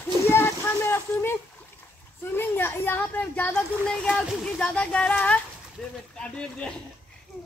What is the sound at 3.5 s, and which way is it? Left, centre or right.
Speech, centre.